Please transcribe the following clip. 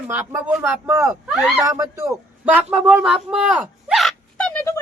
માપમાં બોલ, માપમાં. કોઈ ના મત તો માપમાં બોલ, માપમાં. તમે તો.